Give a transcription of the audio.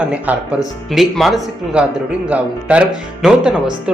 ఏర్పరుస్తుంది. మానసికంగా దృఢంగా ఉంటారు. నూతన వస్తువులు.